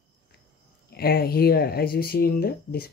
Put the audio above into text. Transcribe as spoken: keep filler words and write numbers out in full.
Uh, here, as you see in the display.